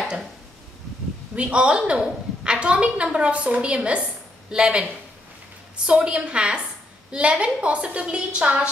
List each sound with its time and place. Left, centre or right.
1.3 s a woman's voice: centre
5.9 s a woman's voice: centre